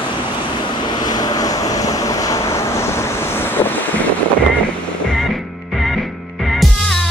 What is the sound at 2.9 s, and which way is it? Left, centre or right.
Waves, left.